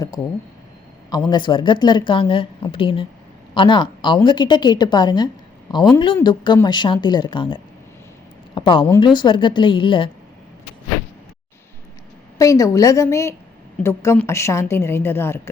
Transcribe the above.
இருக்கோ அவங்க ஸ்வர்க்கத்தில் இருக்காங்க அப்படின்னு. ஆனால் அவங்க கிட்ட கேட்டு பாருங்க, அவங்களும் துக்கம் அசாந்தியில் இருக்காங்க. அப்போ அவங்களும் ஸ்வர்க்கத்தில் இல்லை. இப்போ இந்த உலகமே துக்கம் அசாந்தி நிறைந்ததாக இருக்குது.